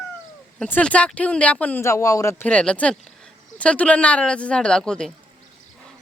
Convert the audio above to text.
चल, चाक ठेवून दे, आपण जाऊ वावरात फिरायला. चल चल, तुला नारळाचं झाड दाखवते.